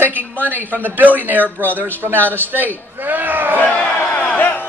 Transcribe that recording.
Taking money from the billionaire brothers from out of state. Yeah.